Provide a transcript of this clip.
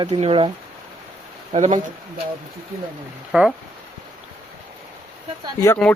तीन वेळा. नाही तर मग. हो, एक मोठी.